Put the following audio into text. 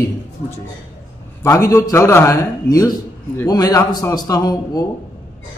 है। बाकी जो चल रहा है न्यूज़, वो मैं जहाँ तक समझता हूँ वो।